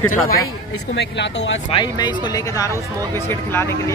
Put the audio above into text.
चलो भाई इसको मैं खिलाता हूँ आज। भाई मैं इसको लेके जा रहा हूँ स्मोक बिस्किट खिलाने के लिए।